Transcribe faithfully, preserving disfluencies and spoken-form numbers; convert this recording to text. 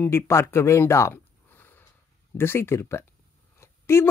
பார்க்க வேண்டாம். திசை திருப்ப.